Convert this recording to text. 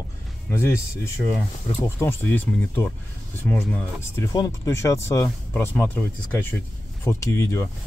Но здесь еще прикол в том, что есть монитор. То есть можно с телефона подключаться, просматривать и скачивать фотки и видео.